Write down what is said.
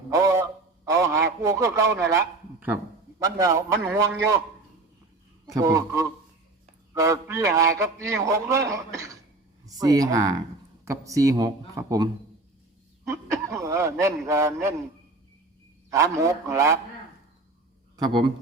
เอาหาคู่คือเก่านั่นละ ครับ มันน่ะมันห่วงอยู่ ครับผม ก็45กับ46เลย 45กับ46ครับผม เออเน้นก็เน้น36นั่นละ ครับผม